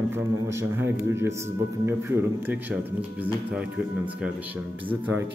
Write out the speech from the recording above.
Kanalına ulaşan herkese ücretsiz bakım yapıyorum. Tek şartımız bizi takip etmeniz kardeşlerim. Bizi takip